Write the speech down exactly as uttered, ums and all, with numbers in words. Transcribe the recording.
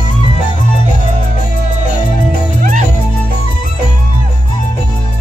(no speech)